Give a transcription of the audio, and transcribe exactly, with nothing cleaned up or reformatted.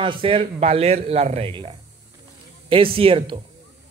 Hacer valer la regla. Es cierto.